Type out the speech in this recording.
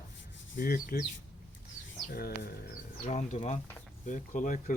Büyüklük, randıman ve kolay.